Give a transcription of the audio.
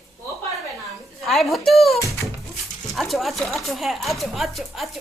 ও পারবে না, আমি তো। আয় ভুতু, আচো আচো আচো, হ্যাঁ আচো আচো আচো।